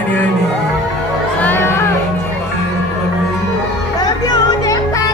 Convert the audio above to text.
Love you.